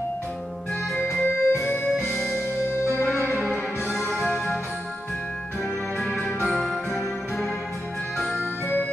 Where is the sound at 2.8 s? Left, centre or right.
Left.